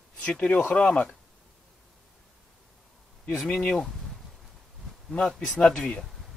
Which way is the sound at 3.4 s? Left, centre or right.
Centre.